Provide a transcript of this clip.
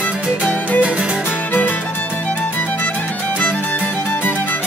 (no speech)